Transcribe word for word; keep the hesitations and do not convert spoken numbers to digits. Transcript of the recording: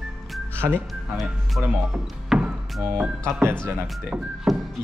羽？羽。これももう買ったやつじゃなくて。